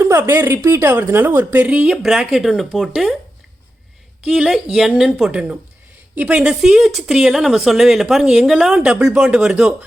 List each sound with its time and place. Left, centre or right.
0.0 s a woman's voice: right
1.5 s speech: right
2.0 s speech: centre
4.4 s speech: centre
5.3 s speech: centre